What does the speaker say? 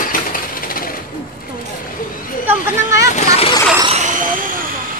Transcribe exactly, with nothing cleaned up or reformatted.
ចំប៉ុណ្ណឹងហើយប្រឡាប់នេះ។